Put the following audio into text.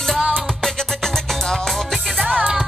Ты кидал.